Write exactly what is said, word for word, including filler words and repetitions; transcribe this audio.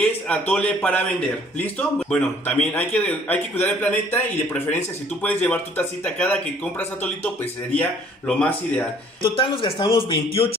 Es atole para vender, ¿listo? Bueno, también hay que, hay que cuidar el planeta y de preferencia si tú puedes llevar tu tacita cada que compras atolito, pues sería lo más ideal. En total nos gastamos veintiocho.